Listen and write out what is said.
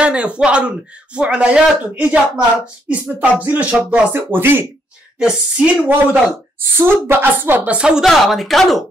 ফুআলুন, ফুআলায়াতুন, এই যে আপনার ইসমে তাফজিলের শব্দ আছে অধিক। সিন ওয়াও দাল, সুদ বা আসওয়াদ বা সাউদা মানে কালো।